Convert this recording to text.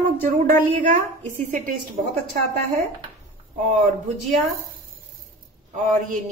नमक जरूर डालिएगा, इसी से टेस्ट बहुत अच्छा आता है। और भुजिया और ये।